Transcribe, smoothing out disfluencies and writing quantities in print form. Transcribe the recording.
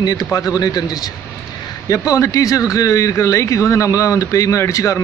நேற்று பார்த்த பண்ணி தெரிஞ்சிருச்சு. எப்போ வந்து டீச்சருக்கு இருக்கிற லைக்குக்கு வந்து நம்மளாம் வந்து பேய் மாதிரி அடிச்சுக்க.